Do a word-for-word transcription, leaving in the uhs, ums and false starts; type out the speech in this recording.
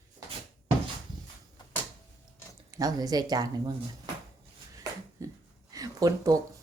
เราสิใส่จานให้มึง ฝนตก